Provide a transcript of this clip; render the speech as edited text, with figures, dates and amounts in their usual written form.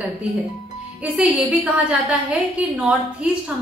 करती है। इसे ये भी कहा जाता है कि नॉर्थ ईस्ट।